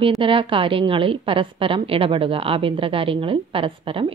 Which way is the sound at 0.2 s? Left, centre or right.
Right.